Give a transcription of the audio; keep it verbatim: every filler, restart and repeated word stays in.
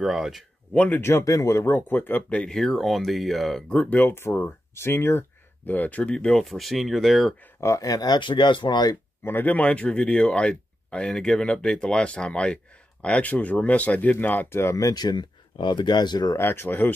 Garage. Wanted to jump in with a real quick update here on the uh, group build for Senior, the tribute build for Senior there. Uh, and actually, guys, when I when I did my entry video, I, I and I gave an update the last time, I, I actually was remiss. I did not uh, mention uh, the guys that are actually hosting.